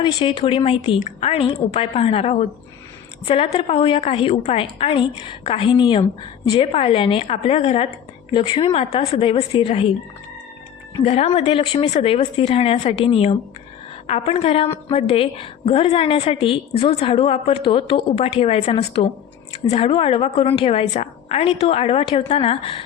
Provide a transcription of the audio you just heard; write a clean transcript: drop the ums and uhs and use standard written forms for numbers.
याविषयी थोडी माहिती आणि उपाय पाहणार आहोत. चला तर पाहूया काही उपाय आणि काही नियम जे पाळल्याने आपल्या घरात लक्ष्मी माता सदैव स्थिर राहील. घरामध्ये लक्ष्मी सदैव स्थिर राहण्यासाठी नियम. आपण घरामध्ये घर जाण्यासाठी जो झाडू वापरतो तो उभा ठेवायचा नसतो. झाडू आडवा करून ठेवायचा आणि तो आडवा ठेवताना.